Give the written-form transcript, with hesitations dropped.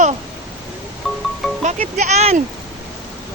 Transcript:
Bakit diyan?